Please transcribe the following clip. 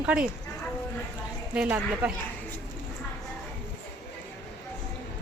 काढ. लय लागलं पाय.